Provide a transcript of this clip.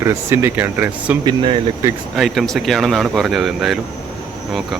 ഡ്രസ്സിന്റെയൊക്കെയാണ്, ഡ്രസ്സും പിന്നെ ഇലക്ട്രിക്സ് ഐറ്റംസൊക്കെയാണെന്നാണ് പറഞ്ഞത്. എന്തായാലും നോക്കാം.